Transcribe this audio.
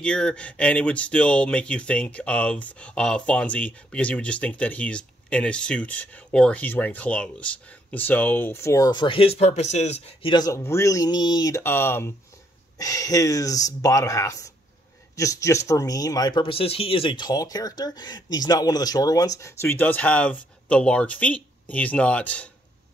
And it would still make you think of Fonzie, because you would just think that he's in a suit or he's wearing clothes. And so for his purposes, he doesn't really need his bottom half. Just for me, my purposes, he is a tall character. He's not one of the shorter ones, so he does have the large feet. He's not.